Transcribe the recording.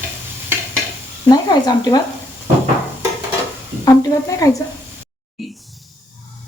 नाही खायचं आमटी भात? आमटी भात नाही खायचं?